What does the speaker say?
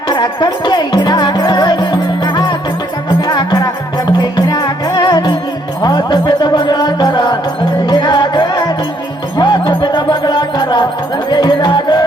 करा चमके हिरा ग, हा सफेद बगळा करा चमके हिरा ग दीदी. हा सफेद बगळा करा हिरा ग दीदी. हा सफेद बगळा करा हिरा ग.